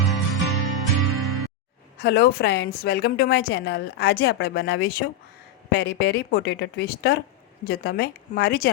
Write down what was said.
Hello friends, welcome to my channel. આજે આપણે બનાવીશું પેરી પેરી પોટેટો ટ્વિસ્ટર. જો તમે મારી ચેનલ